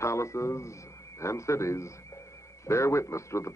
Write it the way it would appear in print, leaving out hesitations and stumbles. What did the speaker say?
Palaces and cities bear witness to the